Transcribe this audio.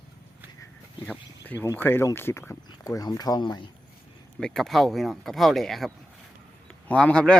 นี่ครับ ที่ผมเคยลงคลิปครับกล้วยหอมทองใหม่ ใบกะเพราพี่น้องกะเพราแหล่ครับ หอมครับเด้อ